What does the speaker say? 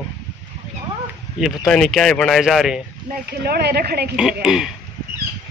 ये पता नहीं क्या ही बनाए जा रहे हैं। मैं खिलौने रखने की जगह।